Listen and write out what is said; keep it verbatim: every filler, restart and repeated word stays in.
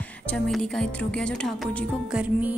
चमेली का इत्र हो गया, जो ठाकुर जी को गर्मी।